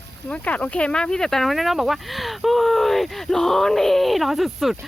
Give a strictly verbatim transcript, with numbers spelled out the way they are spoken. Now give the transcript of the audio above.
อากาศโอเคมากพี่แต่ตอนนั้นน้องบอกว่าโอ้ยร้อนนี่ร้อนสุด